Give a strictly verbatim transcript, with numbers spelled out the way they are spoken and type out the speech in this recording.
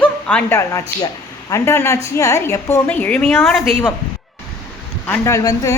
ஆண்டாள் நாச்சியார். ஆண்டாள் நாச்சியார் எப்பவுமே எளிமையான தெய்வம். ஆண்டாள் வந்து.